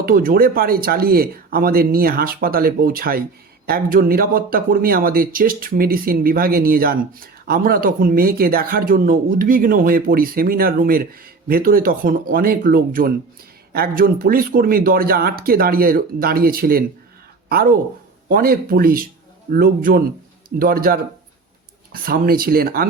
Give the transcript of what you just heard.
জোরে পারে চালিয়ে আমাদের নিয়ে হাসপাতালে পৌঁছায়। একজন নিরাপত্তা কর্মী আমাদের চেস্ট মেডিসিন বিভাগে নিয়ে যান। আমরা তখন মেয়েকে দেখার জন্য উদ্বিগ্ন হয়ে পড়ি। সেমিনার রুমের ভেতরে তখন অনেক লোকজন। একজন পুলিশকর্মী দরজা আটকে দাঁড়িয়েছিলেন। আরও অনেক পুলিশ লোকজন দরজার সামনে ছিলেন। আমি।